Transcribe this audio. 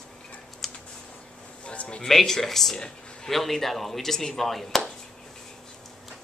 That's Matrix. Matrix. Yeah. We don't need that on. We just need volume.